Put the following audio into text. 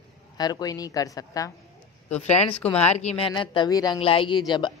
हर कोई नहीं कर सकता। तो फ्रेंड्स, कुम्हार की मेहनत तभी रंग लाएगी जब।